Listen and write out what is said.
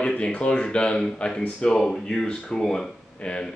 Get the enclosure done, I can still use coolant and